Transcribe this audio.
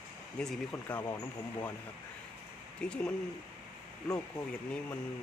ยังสิมีคนกล่าวเว้านำผมบ่นะครับ จริงๆมันโรคโควิดนี้มัน